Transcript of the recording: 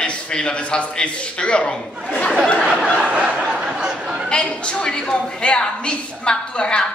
Essfehler, das heißt Essstörung. Entschuldigung, Herr Nicht-Maturant.